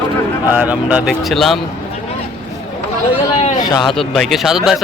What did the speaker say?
আর আমরা দেখছিলাম শাহাদত ভাইকে। শাহাদত ভাই।